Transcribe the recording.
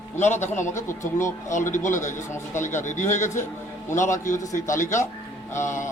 ওনারা তখন আমাকে তথ্যগুলো অলরেডি বলে দেয় যে সমস্ত তালিকা রেডি হয়ে গেছে। ওনারা কী হচ্ছে সেই তালিকা।